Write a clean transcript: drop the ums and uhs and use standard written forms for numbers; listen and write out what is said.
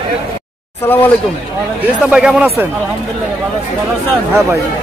আসসালামু আলাইকুম ইসলাম ভাই, কেমন আছেন? আলহামদুলিল্লাহ ভালো আছি। ভালো আছেন? হ্যাঁ ভাই।